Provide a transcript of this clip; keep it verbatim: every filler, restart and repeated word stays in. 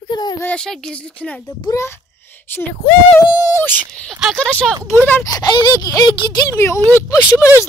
Bakın arkadaşlar, gizli tünelde. Bura. Şimdi koş. Arkadaşlar, buradan eve e, gidilmiyor. Unutmuşum.